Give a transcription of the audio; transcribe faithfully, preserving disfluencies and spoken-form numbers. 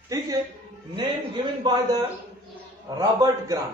ठीक है, name given by the Robert Grant.